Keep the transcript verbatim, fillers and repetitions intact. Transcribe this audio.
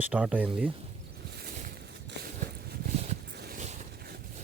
Start అయింది.